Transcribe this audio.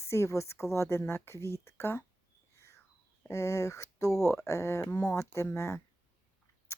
Красиво складена квітка. Хто матиме.